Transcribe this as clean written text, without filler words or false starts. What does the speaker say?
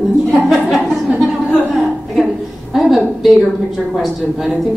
I have a bigger picture question, but I think